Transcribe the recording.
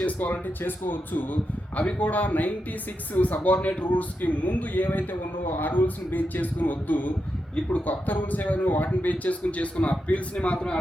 చేసుకోవాలంటే చేసుకోవచ్చు. అవి కూడా 96 సబార్డినేట్ రూల్స్కి ముందు ఏవైతే ఉన్నాయో ఆ రూల్స్ని బేస్ చేసుకుని వద్దు. ఇప్పుడు కొత్త రూల్స్ ఏవైనా వాటిని బేస్ చేసుకుని చేసుకున్న అప్పీల్స్ని మాత్రమే.